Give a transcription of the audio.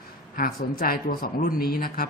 หากสนใจตัว 2 รุ่นนี้นะครับ